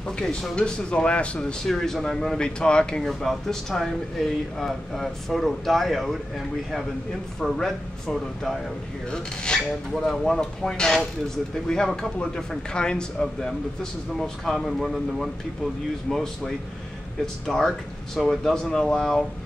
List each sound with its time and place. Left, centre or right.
0.0 s speech: centre
1.7 s speech: centre
7.3 s speech: centre
9.1 s speech: centre
9.6 s speech: centre
14.7 s speech: centre